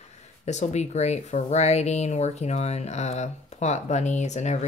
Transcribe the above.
This will be great for writing, working on plot bunnies and